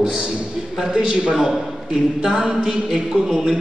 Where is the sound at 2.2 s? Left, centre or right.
Right.